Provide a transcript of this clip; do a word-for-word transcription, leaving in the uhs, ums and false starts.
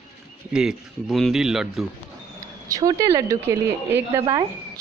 एक बूंदी लड्डू। छोटे लड्डू के लिए एक दबाएं।